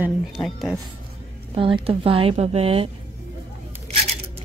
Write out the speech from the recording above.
And like this. But I like the vibe of it.